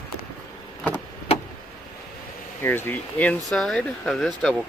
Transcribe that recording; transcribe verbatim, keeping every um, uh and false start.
Here's the inside of this double